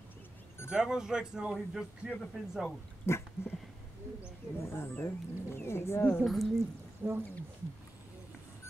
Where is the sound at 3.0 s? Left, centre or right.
Left.